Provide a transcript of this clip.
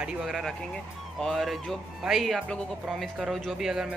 गाड़ी वगैरह रखेंगे। और जो भाई आप लोगों को प्रॉमिस कर रहा हूँ, जो भी अगर मैं।